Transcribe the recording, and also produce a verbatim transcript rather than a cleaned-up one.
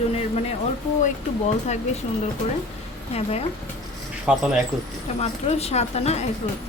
ওজনের, মানে অল্প একটু বল থাকবে সুন্দর করে। হ্যাঁ ভাইয়া, সাত আনা এক রত্তি। এটা মাত্র সাত আনা এক রত্তি।